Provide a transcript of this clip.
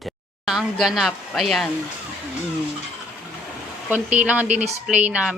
Ang ganap, ayan. Konti lang ang dinisplay namin.